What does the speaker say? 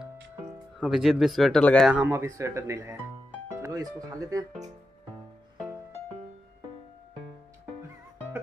अभिजीत भी स्वेटर लगाया, हम अभी स्वेटर नहीं लगाया। चलो इसको खा लेते हैं।